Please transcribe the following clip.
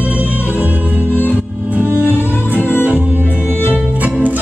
(no speech)